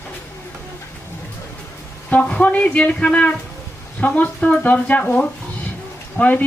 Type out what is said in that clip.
তখনই জেলখানার সমস্ত দরজা ও কয়েদি।